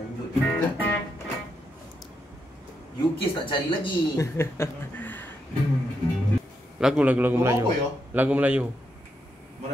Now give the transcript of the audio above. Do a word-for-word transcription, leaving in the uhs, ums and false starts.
U K tak cari lagi. Lagu lagu lagu Melayu. Apa ya? Lagu Melayu.